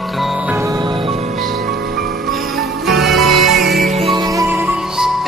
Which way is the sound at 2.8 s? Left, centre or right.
Centre.